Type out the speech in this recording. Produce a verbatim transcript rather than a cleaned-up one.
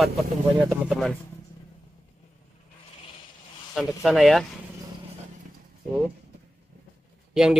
Pertumbuhannya teman-teman. Sampai ke sana ya. Tuh. Yang di